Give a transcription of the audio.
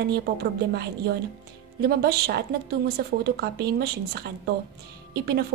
Niya poproblemahin iyon. Lumabas siya at nagtungo sa photocopying machine sa kanto. Ipina